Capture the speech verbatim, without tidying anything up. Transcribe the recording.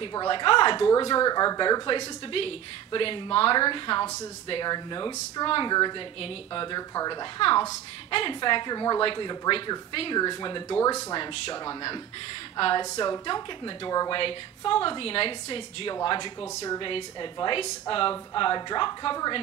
People are like, ah, doors are, are better places to be. But in modern houses, they are no stronger than any other part of the house. And in fact, you're more likely to break your fingers when the door slams shut on them. Uh, so don't get in the doorway. Follow the United States Geological Survey's advice of uh, drop, cover, and